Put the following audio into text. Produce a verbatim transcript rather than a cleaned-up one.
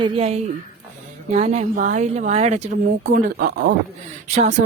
ശരിയായി. ഞാൻ വായിൽ വായടച്ചിട്ട് മൂക്കുകൊണ്ട് ഓ, ഓ, ശ്വാസം.